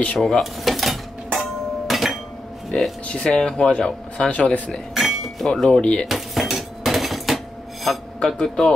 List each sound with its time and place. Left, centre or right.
0.2 s a sound: centre
2.7 s speech: left
4.3 s speech: left
4.9 s a sound: centre
5.7 s speech: left
6.0 s dishes: centre
8.3 s speech: centre